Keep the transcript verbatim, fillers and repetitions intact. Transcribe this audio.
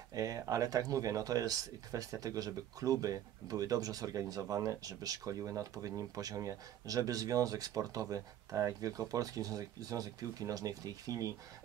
Ale tak mówię, no to jest kwestia tego, żeby kluby były dobrze zorganizowane, żeby szkoliły na odpowiednim poziomie, żeby związek sportowy, tak jak Wielkopolski Związek, Związek Piłki Nożnej w tej chwili,